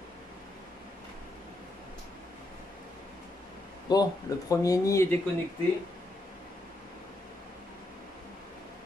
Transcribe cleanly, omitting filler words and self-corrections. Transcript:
Bon, le premier nid est déconnecté.